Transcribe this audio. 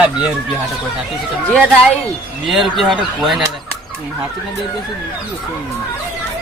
2 રૂપિયા હાટે કોઈ થાતું છે તમે? જે થાય. 2 રૂપિયા હાટે કોઈ ના થાય. હાથના 2 રૂપિયા રૂપિયો કોઈ નહીં.